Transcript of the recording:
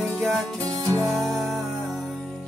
Think I can fly.